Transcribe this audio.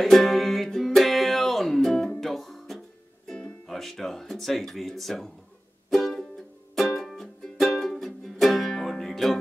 Mehr und doch hast du Zeit wie so. Und ich glaub,